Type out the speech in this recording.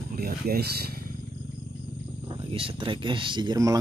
Lihat guys, lagi strike guys, jejer.